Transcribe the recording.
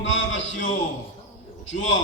나아가시오. 주와.